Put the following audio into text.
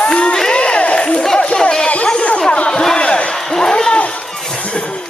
すげえ。すごい、今日ね、田代さんが超えない。超えない。